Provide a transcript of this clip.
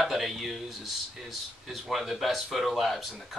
That I use is one of the best photo labs in the